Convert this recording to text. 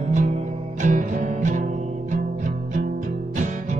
(no speech)